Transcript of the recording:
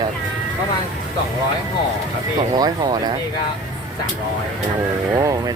ประมาณ 200 ห่อครับพี่ 200ห่อนะ นี่ก็300 โอ้โหไม่